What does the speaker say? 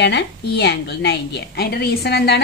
ആണ് ഈ ആംഗിൾ 90. അതിന്റെ റീസൺ എന്താണ്?